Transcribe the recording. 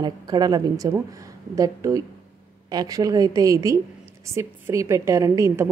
ఎక్కడ లభించవు. దట్ యాక్చువల్గా అయితే ఇది సిప్ ఫ్రీ పెట్టారండి. ఇంత.